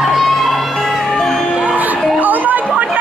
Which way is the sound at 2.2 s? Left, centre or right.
Right.